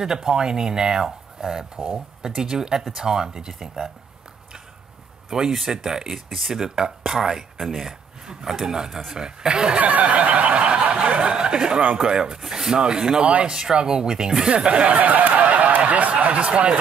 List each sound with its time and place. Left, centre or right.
0.0 s speech: centre
5.3 s speech: right
9.8 s snicker: right
11.3 s chuckle: right
12.0 s speech: right
12.4 s speech: centre
12.7 s speech: right
13.5 s speech: right
14.7 s speech: right
15.0 s speech: right
15.4 s snicker: right
16.3 s speech: right